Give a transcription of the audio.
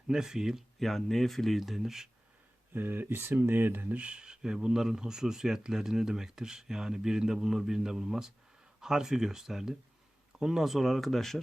Ne fiil, yani neye fiil denir? İsim neye denir? Bunların hususiyetleri ne demektir? Yani birinde bulunur, birinde bulunmaz. Harfi gösterdi. Ondan sonra arkadaşlar.